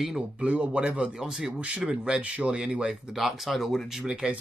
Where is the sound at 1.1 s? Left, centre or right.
Centre.